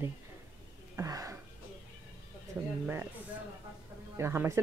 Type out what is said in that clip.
It's a mess. You know how my